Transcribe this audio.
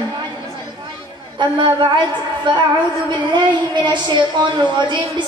أما بعد، فأعوذ بالله من الشيطان الرجيم.